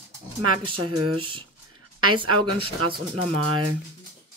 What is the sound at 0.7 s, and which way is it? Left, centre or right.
Speech, right.